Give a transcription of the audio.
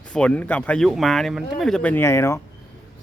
ฝนกับพายุมาเนี่ยมันจะไม่รู้จะเป็นยังไงเนาะ